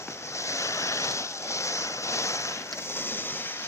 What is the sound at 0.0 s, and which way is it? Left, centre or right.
Waves, left.